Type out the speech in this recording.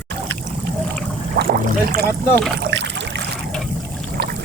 Guys, pangatlo.